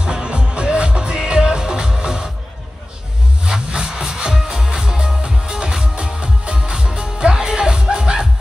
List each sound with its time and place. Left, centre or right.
0.0 s music: right
3.4 s music: centre